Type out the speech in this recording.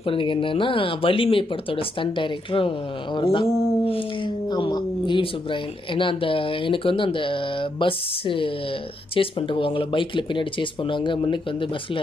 பண்ணது என்னன்னா, வலிமை படத்தோட ஸ்டண்ட் டைரக்டரும் அவர் தான். ஆமாம், விஎம் சுப்ராயன். ஏன்னா அந்த எனக்கு வந்து அந்த பஸ்ஸு சேஸ் பண்ணிட்டு போவாங்களே, பைக்கில் பின்னாடி சேஸ் பண்ணுவாங்க, முன்னுக்கு வந்து பஸ்ஸில்.